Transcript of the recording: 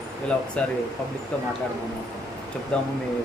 ఇలా ఒకసారి పబ్లిక్తో మాట్లాడదాము, చెప్దాము మీ.